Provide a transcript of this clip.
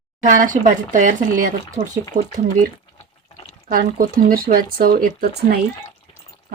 छान अशी भाजी तयार झालेली आहे. आता थोडीशी कोथिंबीर, कारण कोथिंबीरशिवाय चव येतच नाही.